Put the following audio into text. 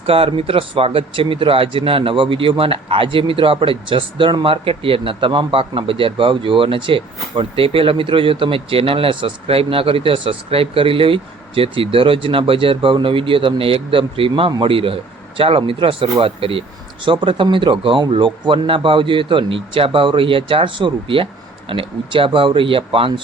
નમસ્કાર મિત્રો, સ્વાગત છે મિત્રો આજના નવા વિડીયોમાં. અને આજે મિત્રો આપણે જસદણ માર્કેટ યાર્ડના તમામ પાકના બજાર ભાવ જોવાના છે. પણ તે પહેલાં મિત્રો, જો તમે ચેનલને સબસ્ક્રાઈબ ના કરી તો સબસ્ક્રાઈબ કરી લેવી, જેથી દરરોજના બજાર ભાવનો વિડીયો તમને એકદમ ફ્રીમાં મળી રહે. ચાલો મિત્રો, શરૂઆત કરીએ. સૌપ્રથમ મિત્રો, ઘઉં લોકવનના ભાવ જોઈએ તો નીચા ભાવ રહ્યા 400 રૂપિયા અને ઊંચા ભાવ રહ્યા 500.